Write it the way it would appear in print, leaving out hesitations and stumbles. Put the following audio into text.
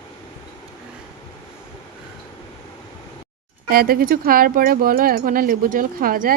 এত কিছু খাওয়ার পরে বলো এখন আর লেবু জল খাওয়া যায়?